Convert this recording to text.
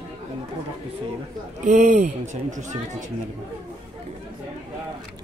ཨ་ནི་པྲོ་ཌག་འདི་ཚུ་ཡོད་པ། ཁྱེད་ཨིན་ཊ་རེསཊ་ཡོད་པ་ཅིན་ཁྱིམ་ནང་ལུ།